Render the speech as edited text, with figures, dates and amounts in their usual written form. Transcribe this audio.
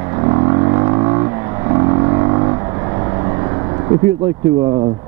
If you'd like to